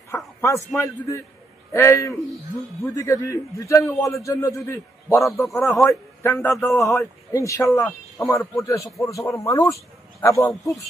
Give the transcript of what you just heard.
5 mile যদি এই দুদিকে রিটার্নিং ওয়ালের জন্য যদি বরাদ্দ করা হয়, টেন্ডার দেওয়া হয়, ইনশাল্লাহ আমার পটিয়া পৌরসভার মানুষ এবং খুব।